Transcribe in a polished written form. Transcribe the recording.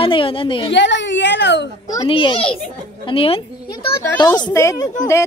Ano yun? Ano yun? Yellow, yung yellow. Ano yun? Ano yun? Toasted? Hindi,